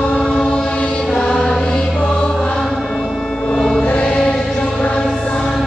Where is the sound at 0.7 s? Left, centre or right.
Left.